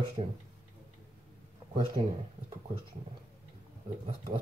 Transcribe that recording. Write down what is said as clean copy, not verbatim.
Questionnaire. Let's put questionnaire. Let's